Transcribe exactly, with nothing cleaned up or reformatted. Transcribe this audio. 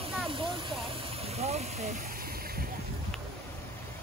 The goldfish. Goldfish.